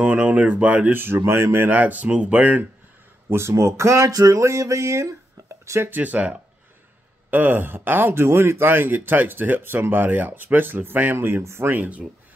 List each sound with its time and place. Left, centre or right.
0.0 s speech: right
0.9 s speech: right
1.2 s speech: right
1.7 s speech: right
3.3 s speech: right
5.9 s speech: right
11.1 s speech: right
11.7 s speech: right